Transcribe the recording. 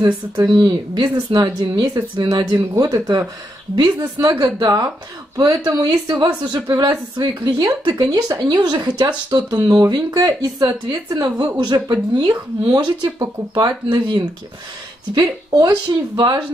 Это не бизнес на один месяц или на один год, это бизнес на года. Поэтому, если у вас уже появляются свои клиенты, конечно, они уже хотят что-то новенькое, и, соответственно, вы уже под них можете покупать новинки. Теперь очень важно.